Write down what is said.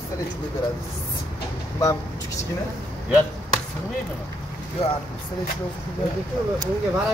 Pistolet qo'yib beradi. Man kichkina. Yo'q, sig'maydimi? Yo'q, pistolet. Unga.